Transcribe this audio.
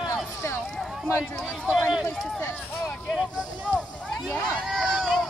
Still. Come on, Drew. Let's go find a place to sit. Yeah.